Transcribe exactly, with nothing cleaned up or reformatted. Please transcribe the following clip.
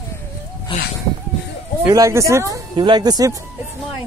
You like the sheep? You like the sheep? It's mine.